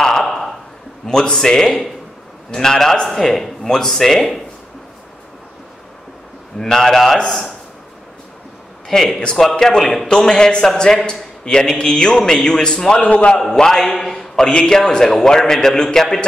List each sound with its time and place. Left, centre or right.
0.0 s a sound: centre
1.0 s a man's voice: centre
6.6 s a man's voice: centre
8.8 s a man's voice: centre
11.4 s music: centre
12.2 s a man's voice: centre
13.0 s a man's voice: left
13.6 s a man's voice: centre